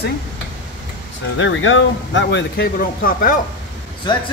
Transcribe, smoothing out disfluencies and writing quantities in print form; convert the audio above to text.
So there we go. That way the cable don't pop out. So that's